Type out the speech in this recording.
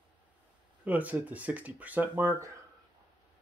So it's at the 60% mark.